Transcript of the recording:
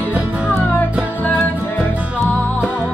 Hard to learn their song.